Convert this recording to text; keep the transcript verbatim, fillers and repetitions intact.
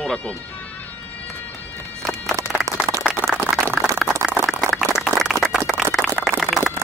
حضوركم.